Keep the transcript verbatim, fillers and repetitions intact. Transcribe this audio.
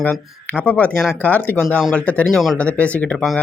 அப்போ பார்த்தீங்கன்னா கார்த்திக் வந்து அவங்கள்ட்ட தெரிஞ்சவங்கள்ட்ட வந்து பேசிக்கிட்டு இருப்பாங்க.